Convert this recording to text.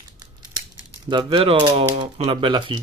Davvero una bella figura.